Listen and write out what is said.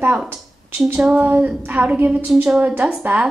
About chinchilla, how to give a chinchilla a dust bath.